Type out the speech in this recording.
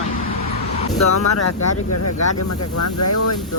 તો અમારા કારીગર ગાડીમાં કંઈક વાંધો આવ્યો હોય ને તો.